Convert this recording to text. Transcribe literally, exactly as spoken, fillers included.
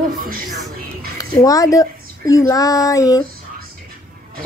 Why do you lying?